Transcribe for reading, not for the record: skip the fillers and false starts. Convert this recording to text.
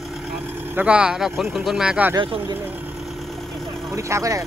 ครับ แล้วก็เราขนมาก็เดี๋ยวช่วงเย็นเลย พรุ่งนี้เช้าก็ได้